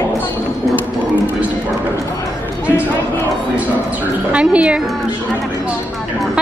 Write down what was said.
With the Port of Portland Police Department. Please help our police officers by I'm here. Their surroundings and.